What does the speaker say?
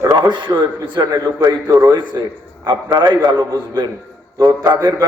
রহস্য এর পিছনে লুকায়িত রয়েছে, আপনারাই ভালো বুঝবেন। তো তাদের।